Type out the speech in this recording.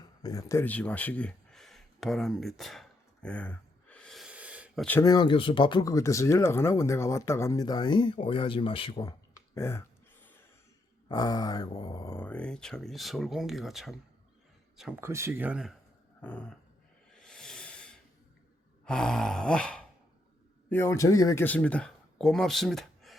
예, 때리지 마시기 바랍니다. 예. 최명환 교수 바쁠 것 같아서 연락 안 하고 내가 왔다 갑니다. 오해하지 마시고. 예. 아이고, 참, 이 서울 공기가 참 거시기 하네. 예, 오늘 저녁에 뵙겠습니다. 고맙습니다.